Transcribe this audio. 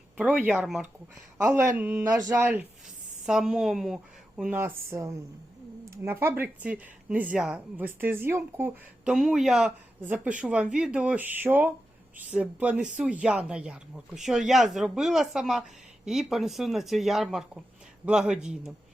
Про ярмарку. Але, на жаль, в самому у нас на фабриці не можна вести зйомку, тому я запишу вам відео, що понесу я на ярмарку, що я зробила сама і понесу на цю ярмарку благодійну.